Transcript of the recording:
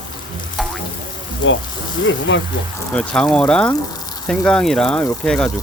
와, 이게 너무 맛있어. 장어랑 생강이랑 이렇게 해가지고.